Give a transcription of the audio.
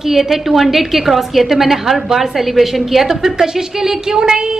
किए थे, 200 के क्रॉस किए थे, मैंने हर बार सेलिब्रेशन किया, तो फिर कशिश के लिए क्यों नहीं?